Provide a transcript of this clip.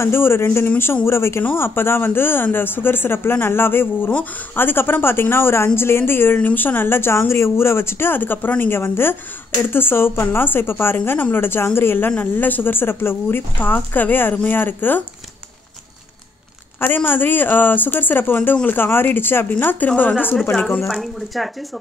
வந்து ஒரு 2 நிமிஷம் ஊற வைக்கணும். அப்போ தான் வந்து அந்த சுகர் சிரப்பில் நல்லாவே ஊறும். அதுக்கப்புறம் பார்த்தீங்கன்னா ஒரு 5லேருந்து 7 நிமிஷம் நல்லா ஜாங்கிரியை ஊற வச்சுட்டு அதுக்கப்புறம் நீங்கள் வந்து எடுத்து சர்வ் பண்ணலாம். ஸோ இப்போ பாருங்கள், நம்மளோட ஜாங்கிரி எல்லாம் நல்லா சுகர் சிரப்பில் ஊறி பார்க்கவே அருமையாக இருக்குது. அதே மாதிரி சுகர் சிரப்பு வந்து உங்களுக்கு ஆறிடுச்சு அப்படின்னா திரும்ப வந்து சூடு பண்ணிக்கோங்க. பண்ணி முடிச்சாச்சு. ஸோ.